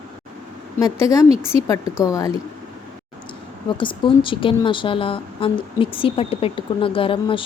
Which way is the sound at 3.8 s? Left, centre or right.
Centre.